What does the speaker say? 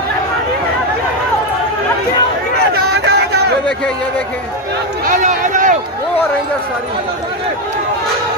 ये देखिए, ये देखिए, वो रेंजर सारी।